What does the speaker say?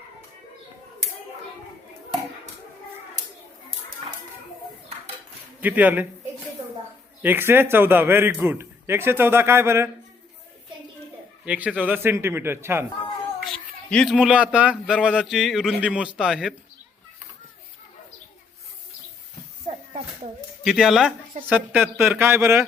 किती आले? 114. 114. Very good. 114 काय बरं? 114 सेंटीमीटर. छान. हीच मुलं आता दरवाजाची रुंदी मोजत आहेत. 77. किती आला? 77. काय बरं?